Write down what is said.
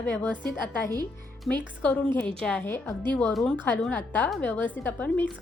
व्यवस्थित आता ही मिक्स करून घ्यायची आहे. अगदी वरून खालून आता व्यवस्थित आपण मिक्स.